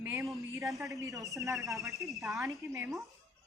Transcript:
మేము మీరంతటి మీరు వస్తున్నారు కాబట్టి దానికి మేము.